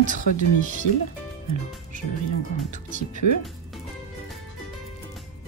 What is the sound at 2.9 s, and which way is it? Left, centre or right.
Speech, right.